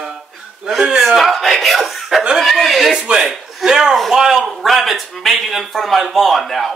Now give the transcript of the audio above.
Let me put it this way. There are wild rabbits mating in front of my lawn now.